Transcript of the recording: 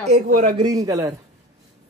एक वो रहा ग्रीन कलर।